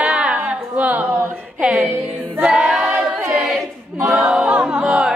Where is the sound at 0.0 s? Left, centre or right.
Right.